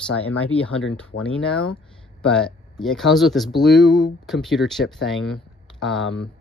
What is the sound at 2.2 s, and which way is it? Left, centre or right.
Speech, centre.